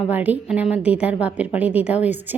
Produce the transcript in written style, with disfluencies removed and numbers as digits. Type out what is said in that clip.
বাড়ি, মানে আমার দিদার বাপের বাড়ি, দিদাও এসছে।